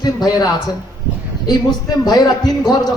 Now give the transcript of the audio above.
ভাইয়েরা আছেন, এই মুসলিম ভাইয়েরা তিন ঘর।